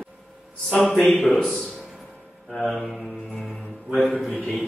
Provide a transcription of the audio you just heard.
Some papers were published.